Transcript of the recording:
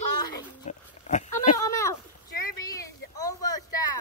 I'm out, I'm out. Jeremy is almost out.